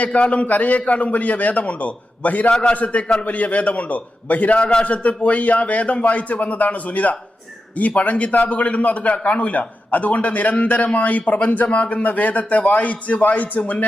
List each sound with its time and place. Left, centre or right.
0.0 s a man's voice: left
2.5 s a man's voice: left
2.7 s a man's voice: left
4.6 s a man's voice: left